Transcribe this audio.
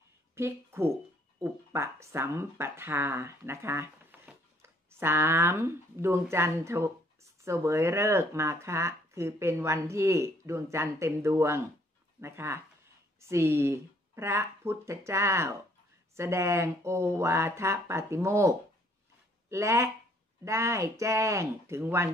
ภิกขุอุปสัมปทานะคะ 3. ดวงจันทร์เสวยฤกษ์มาฆะคือเป็นวันที่ดวงจันทร์เต็มดวงนะคะ 4. พระพุทธเจ้าแสดงโอวาทปาติโมกข์ และได้แจ้งถึงวัน